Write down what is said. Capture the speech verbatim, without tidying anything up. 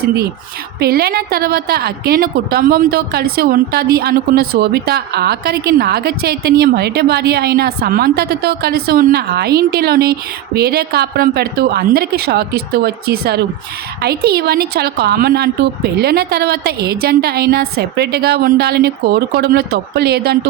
పెళ్ళైన తర్వాత అక్కినేని కుటుంబంతో కలిసి ఉంటుంది అనుకున్న శోభిత ఆఖరికి నాగ చైతన్య మొదటి భార్య అయిన సమంతతో కలిసి ఉన్న ఆ ఇంటిలోనే వేరే కాపురం పెడుతూ అందరికీ షాక్ ఇస్తూ వచ్చేసారు. అయితే ఇవన్నీ చాలా కామన్ అంటూ, పెళ్ళైన తర్వాత ఏ జంట అయినా సెపరేట్గా ఉండాలని కోరుకోవడంలో తప్పు లేదంటూ.